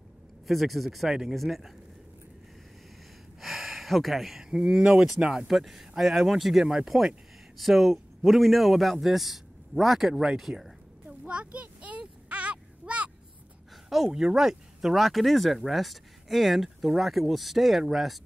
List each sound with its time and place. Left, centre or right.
0.5 s speech: centre
3.3 s a sound: centre
4.4 s speech: centre
5.5 s speech: centre
7.5 s speech: centre
11.1 s a sound: right
13.8 s speech: centre